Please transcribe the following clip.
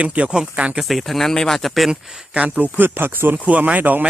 เกี่ยวข้องกับการเกษตรทั้งนั้นไม่ว่าจะเป็นการปลูกพืชผักสวนครัวไม้ดอกไม้